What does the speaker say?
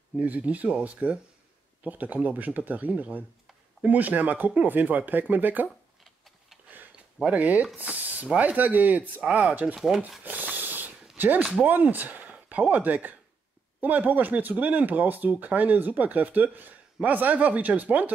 Ne, sieht nicht so aus, gell? Doch, da kommen doch bestimmt Batterien rein. Ich muss schnell mal gucken. Auf jeden Fall Pac-Man-Wecker. Weiter geht's. Weiter geht's. Ah, James Bond. James Bond. Powerdeck. Um ein Pokerspiel zu gewinnen, brauchst du keine Superkräfte. Mach es einfach wie James Bond.